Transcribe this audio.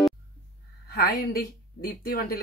Hi అండి, దీప్తి వంటలు.